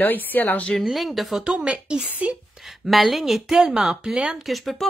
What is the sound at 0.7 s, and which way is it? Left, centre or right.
Speech, centre.